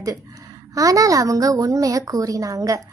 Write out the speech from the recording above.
ஆனால் அவங்க உண்மையை கூறினாங்க.